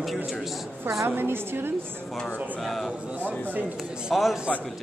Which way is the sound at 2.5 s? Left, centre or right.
Centre.